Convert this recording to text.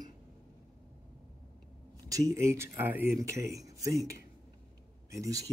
T-H-I-N-K, think. And these kids.